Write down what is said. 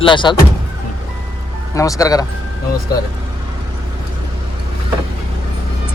असाल. नमस्कार करा. नमस्कार.